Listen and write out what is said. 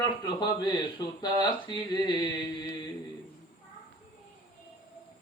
নষ্ট হবে সুতা ছিঁড়ে।